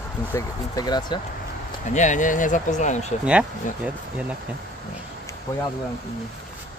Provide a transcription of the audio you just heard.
Integracja? Nie, nie, nie zapoznałem się. Nie? Nie. Jednak nie. Pojadłem i.